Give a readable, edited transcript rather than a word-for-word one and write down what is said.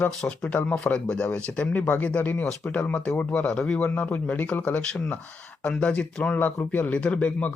હોસ્પિટલમાં ફરજ બજાવે છે. તેમની ભાગીદારીની હોસ્પિટલમાં તેઓ દ્વારા રવિવારના રોજ મેડિકલ કલેક્શનના અંદાજિત 3 લાખ રૂપિયા લેધર બેગમાં.